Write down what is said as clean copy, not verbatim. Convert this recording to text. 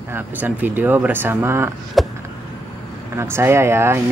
Nah, pesan video bersama anak saya ya. Ini.